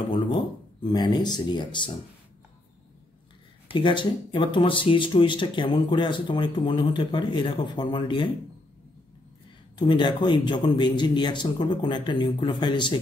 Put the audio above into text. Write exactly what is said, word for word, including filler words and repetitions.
বলবো ম্যানেস রিয়াকশান। ঠিক আছে, এবার তোমার সিএইচ টু এইচটা কেমন করে আসে তোমার একটু মনে হতে পারে। এই দেখো ফর্মালডিহাইড, তুমি দেখো এই যখন বেনজিন রিয়াকশান করবে কোনো একটা নিউক্লিওফাইল এসে।